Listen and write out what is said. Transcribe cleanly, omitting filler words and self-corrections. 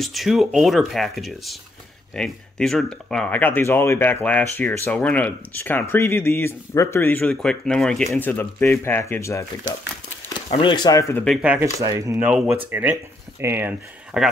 These two older packages. Okay, these are, wow, I got these all the way back last year, so we're gonna just kind of preview these, rip through these really quick, and then we're gonna get into the big package that I picked up. I'm really excited for the big package because I know what's in it, and I got